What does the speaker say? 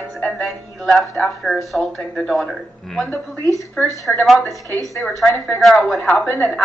And then he left after assaulting the daughter. When the police first heard about this case, they were trying to figure out what happened and